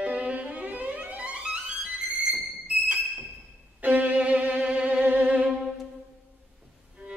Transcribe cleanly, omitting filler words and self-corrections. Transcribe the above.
(no speech)